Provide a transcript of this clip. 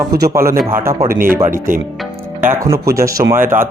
পুজো পালনে ভাটা পড়েনি এই বাড়িতে। এখনও পূজার সময় রাত।